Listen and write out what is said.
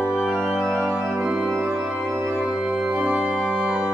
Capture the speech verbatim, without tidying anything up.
(no speech)